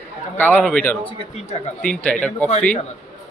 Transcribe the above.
Colour হবে এটারও হচ্ছে তিনটা কালার। তিনটা, এটা কফি।